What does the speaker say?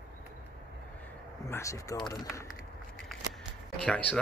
Massive garden. Okay, so